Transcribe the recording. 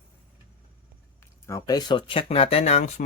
Okay, so check natin ang